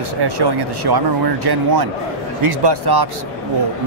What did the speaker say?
Showing at the show. I remember when we were Gen 1, these buttstocks will